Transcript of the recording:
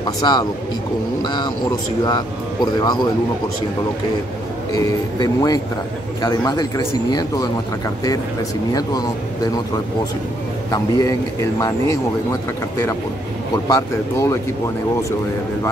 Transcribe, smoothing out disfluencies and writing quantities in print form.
Pasado y con una morosidad por debajo del 1%, lo que demuestra que además del crecimiento de nuestra cartera, el crecimiento de nuestro depósito, también el manejo de nuestra cartera por parte de todo el equipo de negocio del Banco.